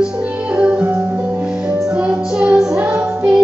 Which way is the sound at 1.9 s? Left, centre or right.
Centre.